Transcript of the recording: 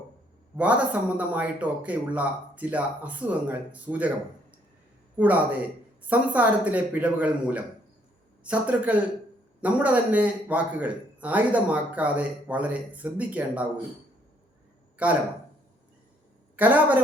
വാദസംബന്ധമായിട്ടോ ഒക്കെയുള്ള ചില അസുഖങ്ങൾ സൂചകമാണ്. കൂടാതെ സംസാരത്തിലെ പിഴവുകൾ മൂലം ശത്രുക്കൾ നമ്മുടെ തന്നെ വാക്കുകൾ ആയുധമാക്കാതെ വളരെ ശ്രദ്ധിക്കേണ്ട ഒരു കാലമാണ്. കലാപരമായ.